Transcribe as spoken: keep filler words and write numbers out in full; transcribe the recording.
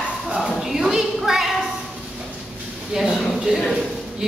Oh, do you eat grass? Yes, you do.